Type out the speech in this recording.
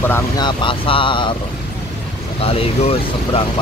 Seberangnya pasar, sekaligus seberang.